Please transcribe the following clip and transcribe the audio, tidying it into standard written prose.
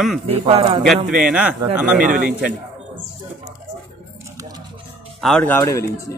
గత్వేన. అమ్మ మీరు వెలిగించండి, ఆవిడకి ఆవిడే వెలిగించింది.